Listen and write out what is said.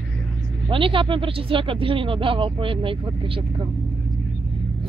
No nechápem, prečo to ako Dilino dával po jednej fotke všetko.